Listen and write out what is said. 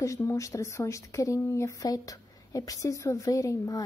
Demonstrações de carinho e afeto, é preciso haverem mais.